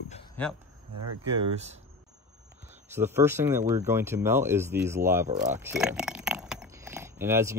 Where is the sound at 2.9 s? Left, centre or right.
Centre.